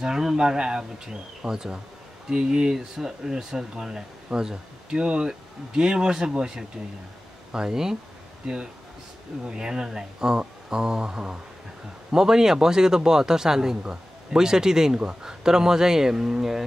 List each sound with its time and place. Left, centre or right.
0.0 s speech: centre
7.5 s speech: centre
9.5 s speech: centre
10.4 s mantra: centre
12.1 s speech: centre